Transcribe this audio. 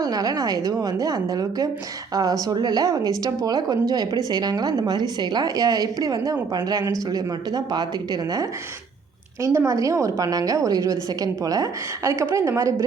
அதனால் நான் எதுவும் வந்து அந்தளவுக்கு சொல்லலை. அவங்க இஷ்டம் போல் கொஞ்சம் எப்படி செய்கிறாங்களோ அந்த மாதிரி செய்யலாம். எப்படி வந்து அவங்க பண்ணுறாங்கன்னு சொல்லி மட்டும் தான் பார்த்துக்கிட்டு இருந்தேன். இந்த மாதிரியும் ஒரு பண்ணாங்க ஒரு 20 செகண்ட் போல். அதுக்கப்புறம் இந்த மாதிரி.